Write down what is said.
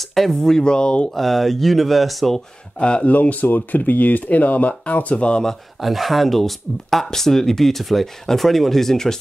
Every role, universal longsword could be used in armour, out of armour, and handles absolutely beautifully. And for anyone who's interested